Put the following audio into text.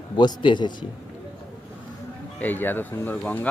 বসতে এসেছি। এই যে এত সুন্দর গঙ্গা।